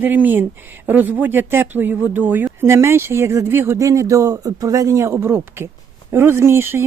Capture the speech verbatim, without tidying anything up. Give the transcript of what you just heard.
Дермін розводять теплою водою не менше як за дві години до проведення обробки. Розмішуємо.